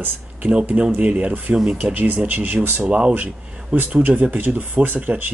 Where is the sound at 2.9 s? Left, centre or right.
Right.